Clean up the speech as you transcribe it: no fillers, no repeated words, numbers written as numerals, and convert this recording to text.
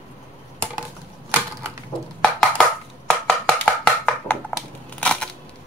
(no speech)